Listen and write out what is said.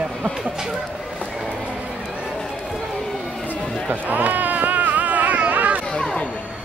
그러니까 저런.